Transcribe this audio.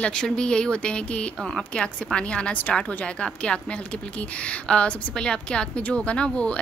लक्षण भी यही होते हैं कि आपकी आँख से पानी आना स्टार्ट हो जाएगा। आपकी आँख में हल्की फुल्की सबसे पहले आपकी आँख में जो होगा ना वो।